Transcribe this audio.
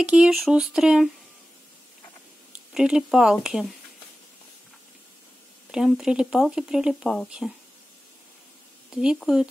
Такие шустрые прилипалки. Прям прилипалки-прилипалки. Двигаются.